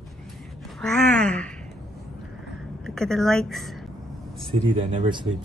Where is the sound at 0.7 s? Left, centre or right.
Centre.